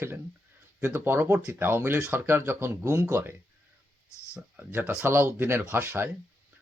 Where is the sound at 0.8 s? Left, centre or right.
Right.